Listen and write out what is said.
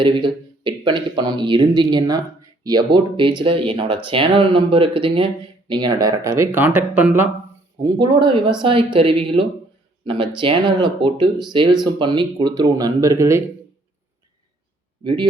கருவிகள் விற்பனைக்கு பண்ணணும்னு இருந்தீங்கன்னா எபோட் பேஜில் என்னோடய சேனல் நம்பர் இருக்குதுங்க. நீங்கள் டைரெக்டாகவே காண்டாக்ட் பண்ணலாம். உங்களோட விவசாய கருவிகளும் நம்ம சேனலில் போட்டு சேல்ஸும் பண்ணி கொடுத்துருவோம் நண்பர்களே. வீடியோ.